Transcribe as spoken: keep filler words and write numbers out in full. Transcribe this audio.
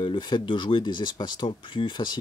Le fait de jouer des espaces-temps plus faciles.